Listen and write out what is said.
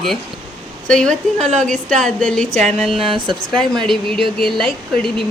So ಇವತ್ತಿನ vlog ಇಷ್ಟ ಆದಲ್ಲಿ ಚಾನಲ್ನ ಸಬ್ಸ್ಕ್ರೈಬ್ ಮಾಡಿ, ವಿಡಿಯೋಗೆ ಲೈಕ್ ಕೊಡಿ. ನಿಮ್ಮ.